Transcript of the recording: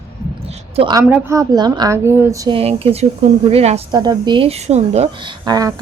তো আমরা ভাবলাম আগে হচ্ছে কিছুক্ষণ ঘুরে, রাস্তাটা বেশ সুন্দর আর।